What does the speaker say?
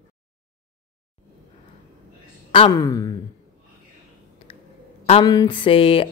अम। अम से।